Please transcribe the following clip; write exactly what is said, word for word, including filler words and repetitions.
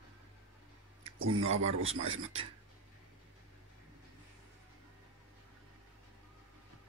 Kunnon avaruusmaisemat.